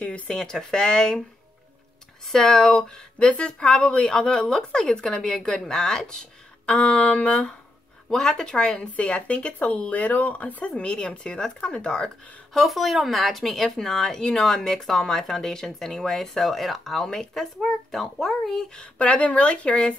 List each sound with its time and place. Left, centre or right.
0.3 s speech: centre
2.2 s speech: centre
8.1 s speech: centre
8.9 s speech: left
10.8 s speech: left
12.5 s speech: centre
18.8 s speech: left